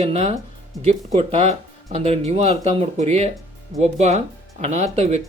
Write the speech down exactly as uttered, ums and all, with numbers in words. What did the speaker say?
Gift ಕೊಟ್ಟ. ಅಂದ್ರೆ ನೀವು ಅರ್ಥ ಮಾಡ್ಕೊರಿ, ಒಬ್ಬ ಅನಾಥ ವ್ಯಕ್ತಿ.